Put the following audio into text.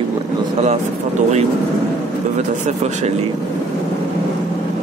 אני נוסע לאספת הורים בבית הספר שלי.